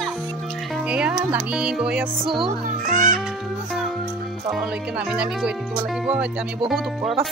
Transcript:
এয়া নামি গৈ আছো, তললৈকে নামি নামি গৈ থাকিব লাগিব। এতিয়া আমি বহুত ওপৰত আছো।